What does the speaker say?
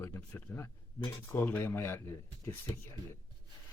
Koydum sırtına ve kol dayama yerleri, dirsek yerleri.